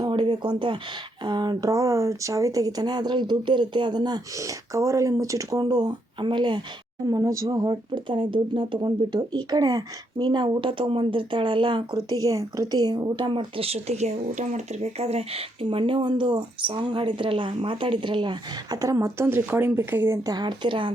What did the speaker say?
ಹೊಡಿಬೇಕು ಅಂತ ಡ್ರಾ ಚಾವಿ ತೆಗಿತಾನೆ. ಅದರಲ್ಲಿ ದುಡ್ಡಿರುತ್ತೆ. ಅದನ್ನು ಕವರಲ್ಲಿ ಮುಚ್ಚಿಟ್ಕೊಂಡು ಆಮೇಲೆ ಮನೋಜ್ ಹೊರಟ್ಬಿಡ್ತಾನೆ ದುಡ್ಡನ್ನ ತೊಗೊಂಡ್ಬಿಟ್ಟು. ಈ ಕಡೆ ಮೀನಾ ಊಟ ತೊಗೊಂಬಂದಿರ್ತಾಳಲ್ಲ ಕೃತಿಗೆ, ಕೃತಿ ಊಟ ಮಾಡ್ತಾರೆ, ಶ್ರುತಿಗೆ ಊಟ ಮಾಡ್ತಿರ್ಬೇಕಾದ್ರೆ ನಿಮ್ಮ ಮೊನ್ನೆ ಒಂದು ಸಾಂಗ್ ಹಾಡಿದ್ರಲ್ಲ, ಮಾತಾಡಿದ್ರಲ್ಲ, ಆ ಥರ ಮತ್ತೊಂದು ರೆಕಾರ್ಡಿಂಗ್ ಬೇಕಾಗಿದೆ ಅಂತ ಹಾಡ್ತೀರಾ?